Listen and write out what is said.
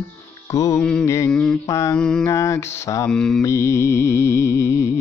gunging pangaksami.